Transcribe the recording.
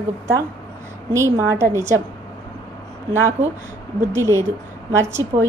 గుప్తా, నీ మాట నిజం. నాకు బుద్ధి లేదు. మర్చిపోయి.